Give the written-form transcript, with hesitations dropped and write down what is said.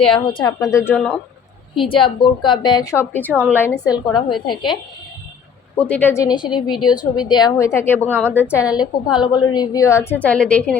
দেওয়া হচ্ছে আপনাদের জন্য। হিজাব, বোরকা, ব্যাগ সব কিছু অনলাইনে সেল করা হয়ে থাকে। প্রতিটা জিনিসেরই ভিডিও ছবি দেওয়া হয়ে থাকে এবং আমাদের চ্যানেলে খুব ভালো ভালো রিভিউ আছে, চাইলে দেখে।